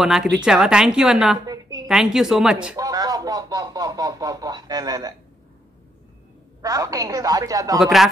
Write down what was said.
నాకు ఇది ఇచ్చావా? Thank you అన్నా, thank you so much. ఒక క్రాఫ్ట్.